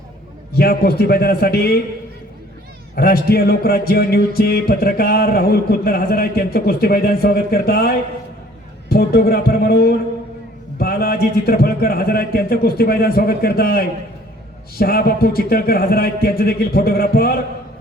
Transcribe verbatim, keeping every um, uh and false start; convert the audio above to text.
या कुस्ती मैदानासाठी राष्ट्रीय लोकराज्य न्यूजचे पत्रकार राहुल कुतनर हजर आहेत, त्यांचं कुस्ती मैदान स्वागत करताय. फोटोग्राफर म्हणून बालाजी चित्रफळकर हजर आहेत, त्यांचं कुस्ती मैदान स्वागत करताय. शहाबापू चितळकर हजर आहेत, त्यांचं देखील फोटोग्राफर.